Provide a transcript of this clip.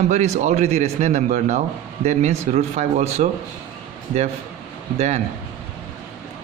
Number is already rational number now, that means root 5 also. Then.